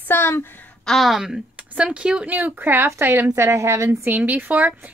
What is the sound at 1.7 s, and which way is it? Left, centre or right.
Speech, right.